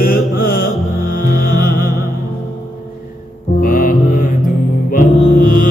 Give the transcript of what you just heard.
පවා පහදුවා.